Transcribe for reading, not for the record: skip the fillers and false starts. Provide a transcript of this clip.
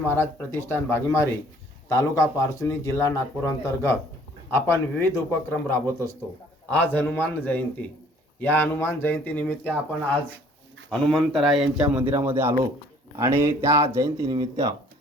महाराज प्रतिष्ठान भागीमारी, तालुका पारशिवनी, जिल्हा नागपूर अंतर्गत आपण विविध उपक्रम राबवत असतो. आज हनुमान जयंती. या हनुमान जयंतीनिमित्त आपण आज हनुमंतराय यांच्या मंदिरामध्ये आलो आणि त्या जयंतीनिमित्त.